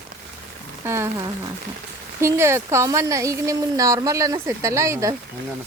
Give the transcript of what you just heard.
ಹಾಂ ಹಾಂ ಹಾಂ ಹಾಂ ಹಿಂಗೆ ಕಾಮನ್ ಈಗ ನಿಮ್ಗೆ ನಾರ್ಮಲ್ ಅನಿಸುತ್ತಲ್ಲ ಇದು? ಹಂಗೆ.